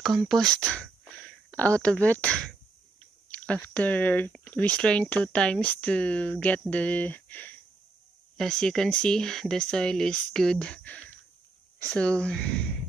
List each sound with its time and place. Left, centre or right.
0.3 s speech: centre
1.5 s speech: left
8.4 s speech: centre; by 11.1 s left
11.8 s speech: centre